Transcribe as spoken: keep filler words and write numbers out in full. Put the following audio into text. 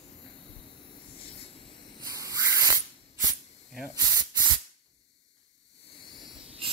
Yep.